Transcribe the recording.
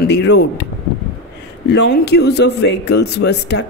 The road. Long queues of vehicles were stuck.